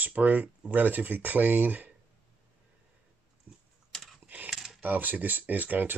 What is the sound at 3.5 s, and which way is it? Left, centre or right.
Typing, right.